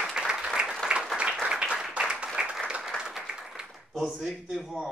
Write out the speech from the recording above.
Eu sei que teve uma